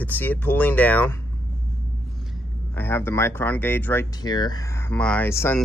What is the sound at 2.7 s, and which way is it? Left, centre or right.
Speech, centre.